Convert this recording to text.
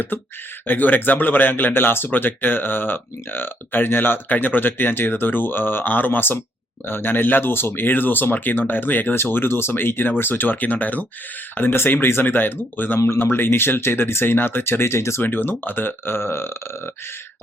എത്തും. ഒരു എക്സാമ്പിൾ പറയുകയാണെങ്കിൽ, എന്റെ ലാസ്റ്റ് പ്രൊജക്ട്, കഴിഞ്ഞ പ്രൊജക്ട് ഞാൻ ചെയ്തത് ഒരു 6 മാസം ഞാൻ എല്ലാ ദിവസവും 7 ദിവസവും വർക്ക് ചെയ്യുന്നുണ്ടായിരുന്നു. ഏകദേശം ഒരു ദിവസം 18 അവേഴ്സ് വെച്ച് വർക്ക് ചെയ്യുന്നുണ്ടായിരുന്നു. അതിന്റെ സെയിം റീസൺ ഇതായിരുന്നു. നമ്മളുടെ ഇനീഷ്യൽ ചെയ്ത ഡിസൈനകത്ത് ചെറിയ ചേഞ്ചസ് വേണ്ടി വന്നു. അത്.